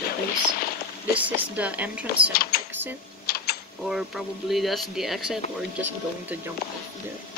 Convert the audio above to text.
Place. This is the entrance and exit, or probably that's the exit. We're just going to jump off there.